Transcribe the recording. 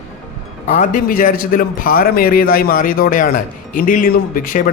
ആദ്യം വിചാരിച്ചതിലും ഭാരമേറിയതായി മാറിയതോടെയാണ് ഇന്ത്യയിൽ നിന്നും വിക്ഷേപണം.